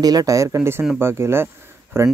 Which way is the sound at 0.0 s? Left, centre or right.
Right.